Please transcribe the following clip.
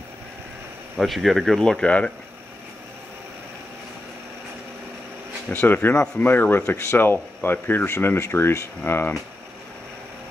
Let you get a good look at it. Like I said, if you're not familiar with Excel by Peterson Industries,